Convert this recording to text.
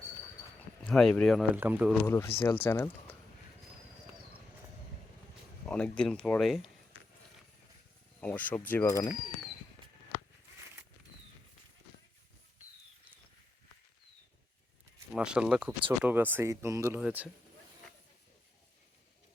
Hi everyone, welcome to Ruhul official channel. অনেকদিন পরে আমার সবজি বাগানে। মাশাআল্লাহ, খুব ছোট গাছেই দুন্দুল হয়েছে।